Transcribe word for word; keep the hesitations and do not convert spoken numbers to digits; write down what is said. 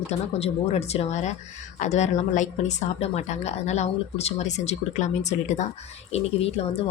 கொடுத்தோன்னா கொஞ்சம் போர் அடிச்சிடும் வேறு. அது வேறு இல்லாமல் லைக் பண்ணி சாப்பிட மாட்டாங்க. அதனால் அவங்களுக்கு பிடிச்ச மாதிரி செஞ்சு கொடுக்கலாமேன்னு சொல்லிட்டு தான் இன்றைக்கி வீட்டில் வந்து.